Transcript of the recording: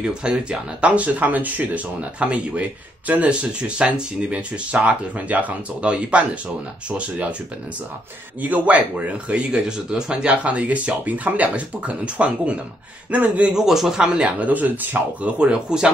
6，他就讲呢，当时他们去的时候呢，他们以为真的是去山崎那边去杀德川家康，走到一半的时候呢，说是要去本能寺哈，一个外国人和一个就是德川家康的一个小兵，他们两个是不可能串供的嘛。那么如果说他们两个都是巧合或者互相。